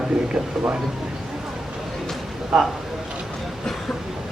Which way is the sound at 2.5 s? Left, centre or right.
Centre.